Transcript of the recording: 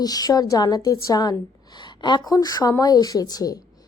ঈশ্বর জানাতে চান, এখন সময় এসেছে।